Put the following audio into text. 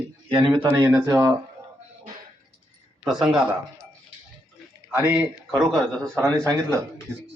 या निमित्ताने येण्याचा प्रसंग आला आणि खरोखर जसं सरांनी सांगितलं.